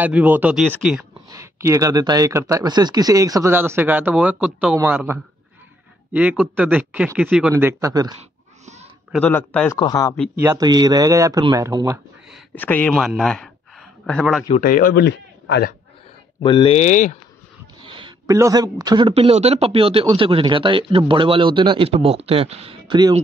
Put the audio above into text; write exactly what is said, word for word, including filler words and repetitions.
भी बहुत होती है इसकी कि ये कर देता है, ये करता है। वैसे इसकी से एक सबसे ज़्यादा शिकायत है वो है कुत्तों को मारना। ये कुत्ते देख के किसी को नहीं देखता, फिर फिर तो लगता है इसको हाँ भी या तो यही रहेगा या फिर मैं रहूँगा, इसका ये मानना है। वैसे बड़ा क्यूट है ये। ओए बुल्ली आजा बुल्ली। पिल्लों से, छोटे छोटे पिल्ले होते हैं ना, पपी होते हैं, उनसे कुछ नहीं कहता। जो बड़े वाले होते हैं ना, इस पर भौंकते हैं, फिर ये।